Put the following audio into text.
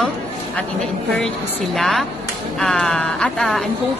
At ina-encourage ko sila. At I'm hoping